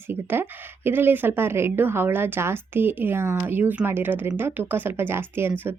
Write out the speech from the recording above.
ಸಿಗುತ್ತೆ. ಇದರಲ್ಲಿ ಸ್ವಲ್ಪ ರೆಡ್ಡು ಹವಳ ಜಾಸ್ತಿ ಯೂಸ್ ಮಾಡಿರೋದ್ರಿಂದ ತೂಕ ಸ್ವಲ್ಪ ಜಾಸ್ತಿ ಅನಿಸುತ್ತೆ.